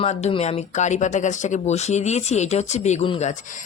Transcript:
মাধ্যমে আমি কারি পাতা গাছটাকে বসিয়ে দিয়েছি। এটা হচ্ছে বেগুন গাছ।